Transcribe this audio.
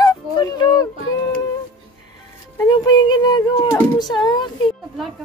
Tulog ka. Ano ba yung ginagawa mo sa akin?